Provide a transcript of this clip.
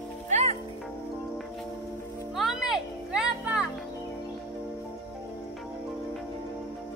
Look! Mommy! Grandpa!